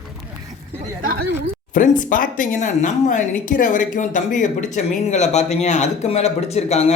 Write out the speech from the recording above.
Friends பார்த்தீங்கன்னா நம்ம நிற்கிற வரைக்கும் தம்பியை பிடிச்ச மீன்களை பார்த்தீங்க, அதுக்கு மேலே பிடிச்சிருக்காங்க.